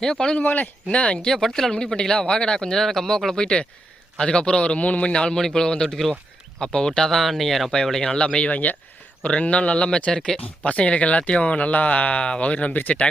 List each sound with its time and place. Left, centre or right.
0.0 s speech: centre
0.4 s speech: left
0.9 s a man's voice: left
1.3 s speech: centre
1.7 s a man's voice: centre
2.7 s speech: centre
3.4 s a man's voice: left
8.2 s a man's voice: left
10.4 s speech: left